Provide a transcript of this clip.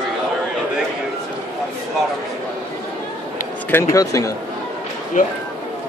Das ist Ken Kirzinger. Ja.